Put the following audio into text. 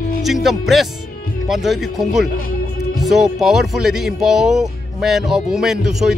Chingtam Press, Panjoibi Khongul. So powerful lady, empowerment of women du soi.